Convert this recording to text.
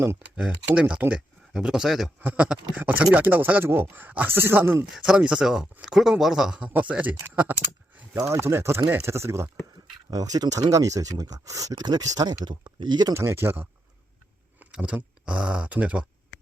예, 똥대입니다. 똥대. 예, 무조건 써야 돼요. 막 장비 아낀다고 사가지고 쓰지도 않는 사람이 있었어요. 그럴 거면 뭐하러 사. 써야지. 야, 좋네. 더 작네. Z3보다. 확실히 좀 작은 감이 있어요, 지금 보니까. 근데 비슷하네, 그래도. 이게 좀 작네요, 기아가. 아무튼, 아, 좋네요. 좋아.